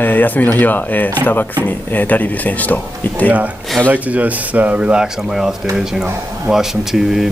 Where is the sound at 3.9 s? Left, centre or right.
Centre.